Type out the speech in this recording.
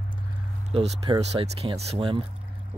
Those parasites can't swim.